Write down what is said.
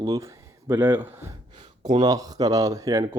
Olub. Belə qonaq qara, yəni.